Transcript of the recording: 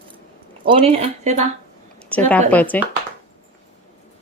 โอ้นี่อ่ะเซตา เจตาเปิดสิ